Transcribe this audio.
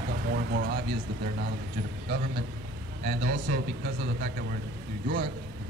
Become more and more obvious that they're not a legitimate government. And also because of the fact that we're in New York,